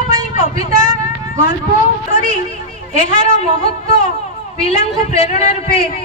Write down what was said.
ପାଇଁ କବିତା, ଗଳ୍ପ କରି ଏହାର ମହତ୍ଵ ପିଲାଙ୍କୁ ପ୍ରେରଣା ରୂପେ।